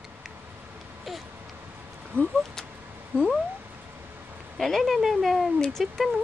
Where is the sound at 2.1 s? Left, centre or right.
Right.